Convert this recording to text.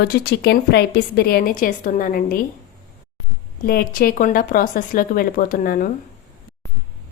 రోజు chicken fry piece biryani చేస్తున్నానండి. Late చేయకుండా ప్రాసెస్లోకి వెళ్ళిపోతున్నాను.